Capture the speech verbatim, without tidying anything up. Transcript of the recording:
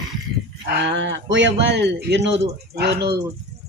Ah, Kuya Val, you know, you know.